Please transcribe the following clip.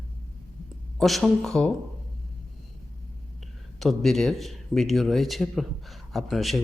অসংখ্য তদবিরের ভিডিও রয়েছে, আপনারা।